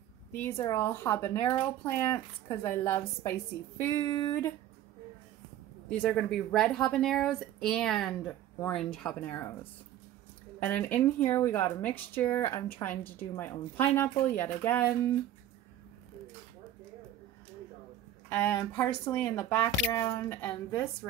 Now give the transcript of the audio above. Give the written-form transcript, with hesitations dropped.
These are all habanero plants because I love spicy food. These are going to be red habaneros and orange habaneros. And then in here we got a mixture. I'm trying to do my own pineapple yet again. And parsley in the background. And this